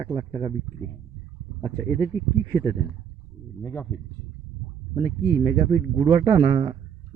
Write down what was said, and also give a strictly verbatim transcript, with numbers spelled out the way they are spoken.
এক লাখ টাকা বিক্রি। আচ্ছা, এদেরকে কি খেতে দেন? মেগাফিট। মানে কি মেগাফিট গুঁড়াটা না?